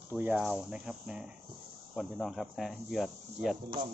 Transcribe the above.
ตัวยาวนะครับนะ ก่อนพี่น้องครับนะเหยียดเหยียด